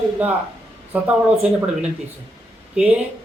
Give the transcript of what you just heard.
ના સત્તાવાળાઓ છે એને પણ વિનંતી છે કે.